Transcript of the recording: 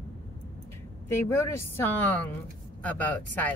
They wrote a song about